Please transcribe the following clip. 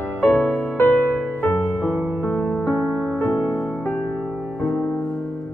(no speech)